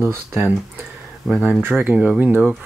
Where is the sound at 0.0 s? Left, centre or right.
Right.